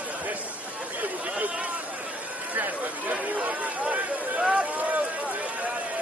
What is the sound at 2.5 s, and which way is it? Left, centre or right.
Chatter, right.